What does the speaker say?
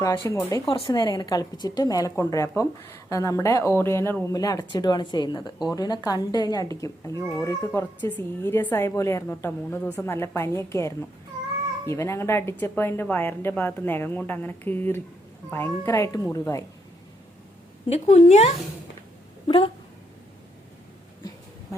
പ്രാവശ്യം കൊണ്ടുപോയി കുറച്ച് നേരം ഇങ്ങനെ കളിപ്പിച്ചിട്ട് മേലെ കൊണ്ടുവരും. അപ്പം നമ്മുടെ ഓറിയോനെ റൂമിൽ അടച്ചിടുകയാണ് ചെയ്യുന്നത്. ഓറിയോനെ കണ്ടു കഴിഞ്ഞാൽ അടിക്കും. അയ്യോ, ഓറിയോക്ക് കുറച്ച് സീരിയസ് ആയ പോലെയായിരുന്നു കേട്ടോ. 3 ദിവസം നല്ല പനിയൊക്കെ ആയിരുന്നു. ഇവൻ അങ്ങോട്ട് അടിച്ചപ്പോൾ അതിന്റെ വയറിന്റെ ഭാഗത്ത് നഖം കൊണ്ട് അങ്ങനെ കീറി ഭയങ്കരമായിട്ട് മുറിവായി. എന്റെ കുഞ്ഞാ ഇവിടെ വാ.